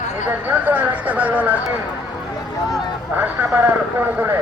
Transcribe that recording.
নিজের নিয়ন্ত্রণে রাখতে পারলো না হাসনাপাড়ার অনুকূলে।